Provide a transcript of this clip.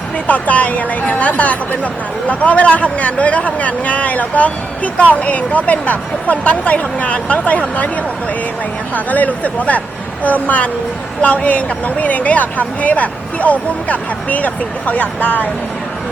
ดีต่อใจอะไรเงี้ยหน้าตาเขาเป็นแบบนั้น แล้วก็เวลาทำงานด้วยก็ทำงานง่าย แล้วก็ที่กองเองก็เป็นแบบทุกคนตั้งใจทำงาน ตั้งใจทำหน้าที่ของตัวเองอะไรเงี้ยค่ะ ก็เลยรู้สึกว่าแบบเออมันเราเองกับน้องวีนเองก็อยากทำให้แบบพี่โอพุ่มกับ happy กับสิ่งที่เขาอยากได้อะไรเงี้ย